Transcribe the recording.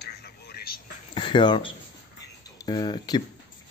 Here keep.